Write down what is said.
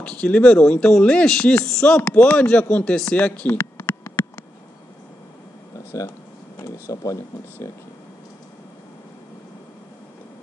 Que liberou. Então o ler X só pode acontecer aqui. Tá certo? Ele só pode acontecer aqui.